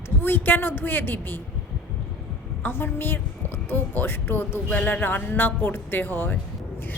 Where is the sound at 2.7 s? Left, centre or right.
Left.